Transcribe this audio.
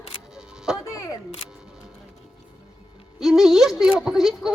1. І не їжте його, покажіть, кого.